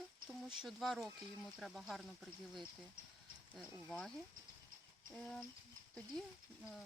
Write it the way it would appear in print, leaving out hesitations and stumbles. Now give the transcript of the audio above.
Тому що 2 роки йому треба гарно приділити уваги. Тоді